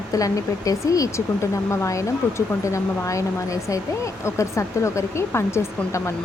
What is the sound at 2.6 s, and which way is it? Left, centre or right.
Speech, left.